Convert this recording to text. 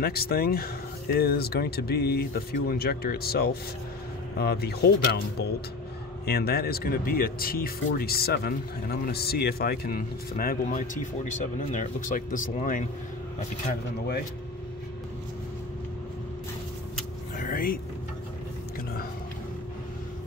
Next thing is going to be the fuel injector itself, the hold down bolt, and that is going to be a T47, and I'm going to see if I can finagle my T47 in there. It looks like this line might be kind of in the way. All right, gonna